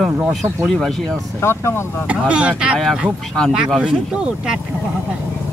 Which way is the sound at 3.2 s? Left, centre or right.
Centre.